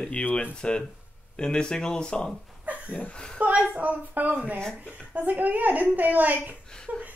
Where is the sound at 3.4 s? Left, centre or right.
Right.